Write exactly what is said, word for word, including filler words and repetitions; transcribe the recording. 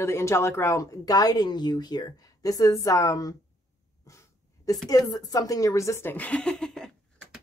The angelic realm guiding you here. This is, um, this is something you're resisting.